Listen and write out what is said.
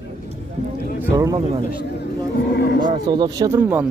So'ralmadimi hali? Ha, savdo pishatirmi?